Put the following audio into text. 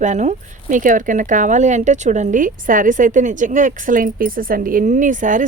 మీకు ఎవరికైనా కావాలి అంటే చూడండి. శారీస్ అయితే నిజంగా ఎక్సలెంట్ పీసెస్ అండి. ఎన్ని శారీస్.